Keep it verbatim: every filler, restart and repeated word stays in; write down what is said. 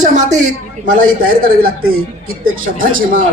मातीत मलाही तयार करावी लागते कित्येक शब्दांची माळ.